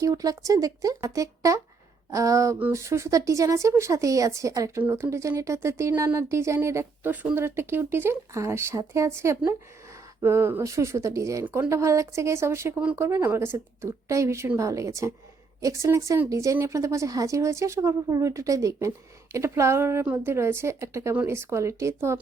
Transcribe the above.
Cute লাগছে দেখতে। হাতে একটা সুতার ডিজাইন আছে এবং সাথেই আছে আরেকটা নতুন ডিজাইন। এটাতে তিন আনার ডিজাইনের একটা সুন্দর একটা কিউট ডিজাইন, আর সাথে আছে আপনার সুই সুতার ডিজাইন। কোনটা ভালো লাগছে গাইস অবশ্যই কমেন্ট করবেন। আমার কাছে দুটাই ভীষণ ভালো লেগেছে। Excellent excellent design আপনাদের মাঝে হাজির হয়েছে। আশা করবো ফুল ভিডিওটাই দেখবেন। এটা ফ্লাওয়ারের মধ্যে রয়েছে একটা কেমন এস কোয়ালিটি। তো।